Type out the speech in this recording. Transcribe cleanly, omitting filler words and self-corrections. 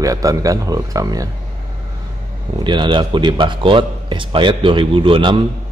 Kelihatan kan hologramnya. Kemudian ada kode barcode expired 2026.